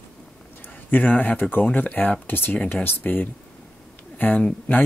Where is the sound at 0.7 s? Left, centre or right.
Left.